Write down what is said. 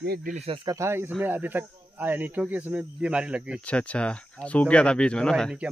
ये डिलीशियस का था, इसमें अभी तक आया नहीं क्योंकि इसमें बीमारी लग गई। अच्छा, सूख गया था बीच में ना।